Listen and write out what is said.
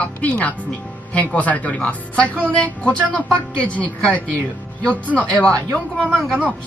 ピーナッツに変更されております。先ほどね、こちらのパッケージに書かれている4つの絵は4コマ漫画の